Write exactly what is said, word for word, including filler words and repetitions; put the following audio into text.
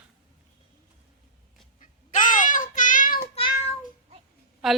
Cow, cow, cow.